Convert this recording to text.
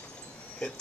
Hit.